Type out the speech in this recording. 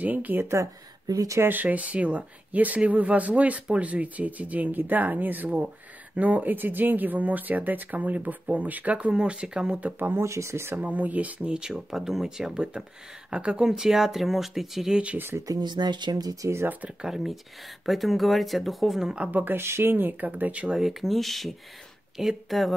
Деньги – это величайшая сила. Если вы во зло используете эти деньги, да, они зло. Но эти деньги вы можете отдать кому-либо в помощь. Как вы можете кому-то помочь, если самому есть нечего? Подумайте об этом. О каком театре может идти речь, если ты не знаешь, чем детей завтра кормить? Поэтому говорить о духовном обогащении, когда человек нищий, это